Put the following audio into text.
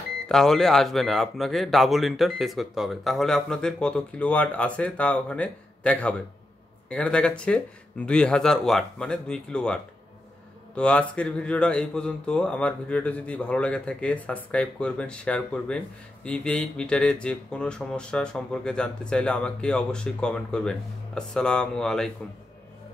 তাহলে আসবে না, আপনাকে double inter press করতে হবে। তাহলে আপনাদের কত কিলোওয়াট আছে তা ওখানে দেখাবে। এখানে দেখাচ্ছে 2000 ওয়াট, মানে 2 কিলোওয়াট। তো আজকের ভিডিওটা এই পর্যন্ত। আমার ভিডিওটা যদি ভালো লাগে থাকে সাবস্ক্রাইব করবেন, শেয়ার করবেন। প্রিপেইড মিটারের যে কোনো সমস্যা সম্পর্কে জানতে চাইলে আমাকে অবশ্যই কমেন্ট করবেন। আসসালামু আলাইকুম।